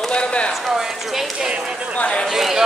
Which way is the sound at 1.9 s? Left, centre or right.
Left.